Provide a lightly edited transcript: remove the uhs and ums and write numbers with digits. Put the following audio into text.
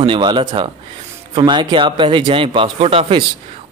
होने वाला था। फरमाया कि आप पहले जाएं पासपोर्ट ऑफिस।